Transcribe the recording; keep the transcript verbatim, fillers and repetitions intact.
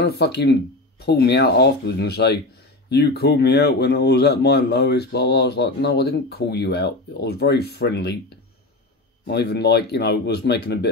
Don't fucking pull me out afterwards and say, you called me out when I was at my lowest, blah, blah. I was like, no, I didn't call you out. I was very friendly. I even, like, you know, was making a bit